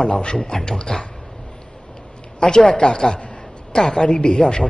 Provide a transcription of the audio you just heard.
老师按怎教？啊，这个教教教甲你袂晓所。